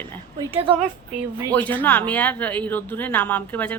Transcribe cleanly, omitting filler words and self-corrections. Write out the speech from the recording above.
ওইটা তো আমার ফেভারিট। ওই জন্য আমি আর এই রোদ্দুরে না মামকে বাজার।